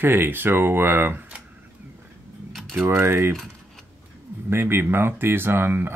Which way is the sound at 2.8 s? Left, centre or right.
Right.